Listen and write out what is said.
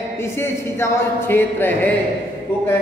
इसे सिंचा हुआ क्षेत्र है वो।